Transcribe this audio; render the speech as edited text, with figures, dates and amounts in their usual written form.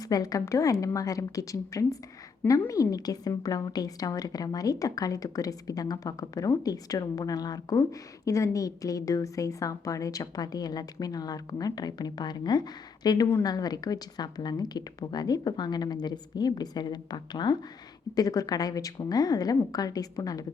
Welcome to Annamagaram kitchen friends. நம்ம இன்றைக்கி சிம்பிளாகவும் டேஸ்ட்டாகவும் இருக்கிற மாதிரி தக்காளி தொக்கு ரெசிபி தாங்க பார்க்க போகிறோம். டேஸ்ட்டு ரொம்ப நல்லாயிருக்கும். இது வந்து இட்லி, தோசை, சாப்பாடு, சப்பாத்தி எல்லாத்துக்குமே நல்லாயிருக்குங்க. ட்ரை பண்ணி பாருங்கள். 2-3 நாள் வரைக்கும் வச்சு சாப்பிட்லாங்க, கெட்டு போகாது. இப்போ வாங்க நம்ம இந்த ரெசிபியை எப்படி செய்கிறதுன்னு பார்க்கலாம். இப்போ இதுக்கு ஒரு கடாய் வச்சுக்கோங்க. அதில் 3/4 டீஸ்பூன் அளவுக்கு